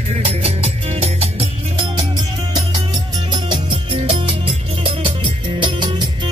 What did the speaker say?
(no speech)